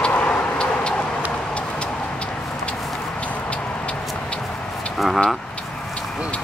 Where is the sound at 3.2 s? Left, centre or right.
Left.